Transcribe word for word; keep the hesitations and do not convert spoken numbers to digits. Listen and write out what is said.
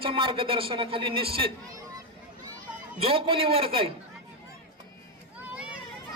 मार्गदर्शनाखाली निश्चित जो कोणी वर जाईल.